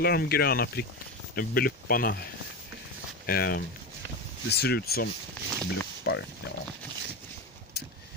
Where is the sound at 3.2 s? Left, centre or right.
Left.